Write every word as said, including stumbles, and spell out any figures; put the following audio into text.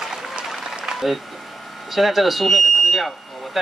呃，现在这个书面的资料，我带。